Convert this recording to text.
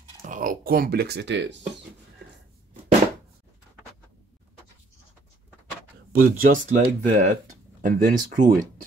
How complex it is. Put it just like that and then screw it.